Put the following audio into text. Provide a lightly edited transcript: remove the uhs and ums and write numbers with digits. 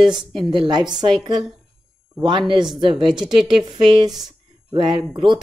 In the life cycle. One is the vegetative phase, where growth